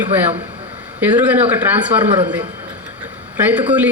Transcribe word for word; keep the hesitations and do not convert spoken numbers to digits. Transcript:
పోయాం. ఎదురుగానే ఒక ట్రాన్స్ఫార్మర్ ఉంది. రైతు కూలి.